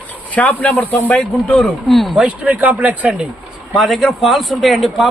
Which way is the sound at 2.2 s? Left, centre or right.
Centre.